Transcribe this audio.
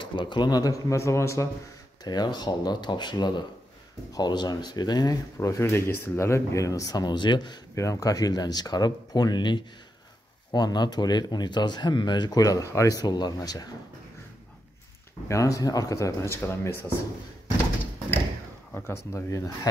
Qilinadi, hurmatli obunachilar, tayyor holda topshiriladi. Hovli joyimiz bu yerda yana profil registrlari, bu yerimiz санузел, bu yer ham kafeldan chiqarib, полный vanna, tualet, unitaz hamma qo'yiladi, aristonlargacha. Yana arka tarafına chiqadigan место si. Arkasında bir yana.